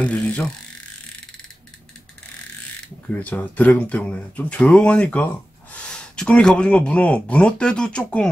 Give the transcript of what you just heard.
전이죠. 그, 저, 드래금 때문에 좀 조용하니까. 쭈꾸미 갑오징어 문어 때도 조금.